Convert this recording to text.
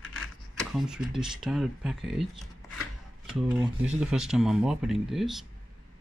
Comes with this standard package. So this is the first time I'm opening this.